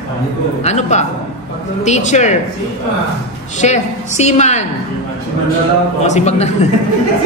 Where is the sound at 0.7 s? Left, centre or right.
Centre.